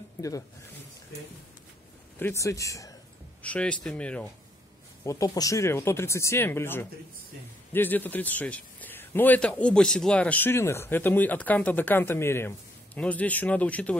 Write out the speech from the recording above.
Где-то 36 ты мерил. Вот то пошире, вот то 37 ближе. 37. Здесь где-то 36. Но это оба седла расширенных. Это мы от канта до канта меряем. Но здесь еще надо учитывать.